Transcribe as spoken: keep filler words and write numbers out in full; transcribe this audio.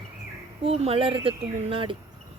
பூ மலர்றதுக்கு முன்னாடி.